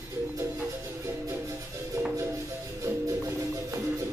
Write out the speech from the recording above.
(no speech)